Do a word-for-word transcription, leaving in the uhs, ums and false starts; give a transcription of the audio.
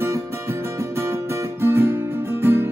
(no speech)